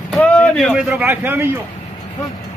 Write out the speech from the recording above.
يضرب على كاميو.